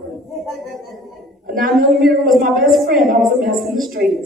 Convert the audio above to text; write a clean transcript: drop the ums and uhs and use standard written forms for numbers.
A 9mm was my best friend. I was a mess in the streets.